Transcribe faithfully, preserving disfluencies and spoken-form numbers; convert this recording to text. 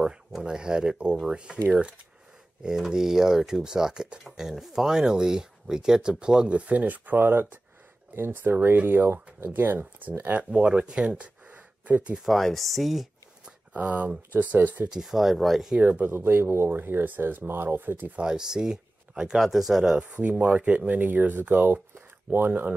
When I had it over here in the other tube socket. And finally, we get to plug the finished product into the radio. Again, it's an Atwater Kent fifty-five C. Um, just says fifty-five right here, but the label over here says model fifty-five C. I got this at a flea market many years ago. One